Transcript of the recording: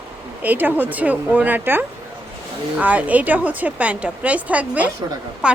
এইটা হচ্ছে ওড়নাটা আর এইটা হচ্ছে প্যান্টটা। প্রাইস থাকবে 500 টাকা।